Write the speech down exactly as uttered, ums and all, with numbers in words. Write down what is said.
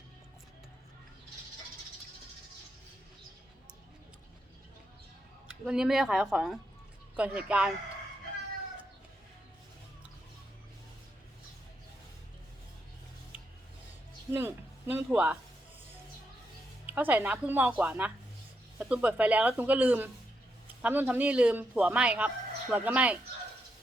วันนี้ไม่ได้ขายของเกิดเหตุการณ์ หนึ่งหนึ่งถั่ว เขาใส่น้ำครึ่งหม้อกว่านะ แต่ตุนเปิดไฟแรงแล้วตุนก็ลืม ทำนู่นทำนี่ลืมถั่วไหมครับ ถั่วก็ไหม